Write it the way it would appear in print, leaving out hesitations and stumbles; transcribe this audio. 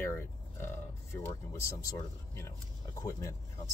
It if you're working with some sort of, you know, equipment outside.